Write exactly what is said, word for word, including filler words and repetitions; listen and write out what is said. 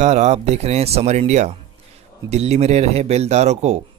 आप देख रहे हैं समर इंडिया। दिल्ली में रह रहे बेलदारों को।